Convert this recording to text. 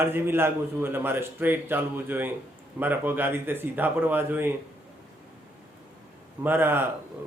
જેવી લાગુ છું, એટલે મારે સ્ટ્રેટ ચાલવું જોઈએ, મારા પગ આવી રીતે સીધા પડવા જોઈએ, મારા.